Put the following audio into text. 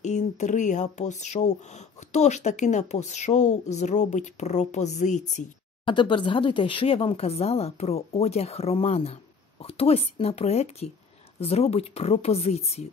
Інтрига постшоу. Хто ж таки на постшоу зробить пропозицію? А тепер згадуйте, що я вам казала про одяг Романа. Хтось на проєкті зробить пропозицію.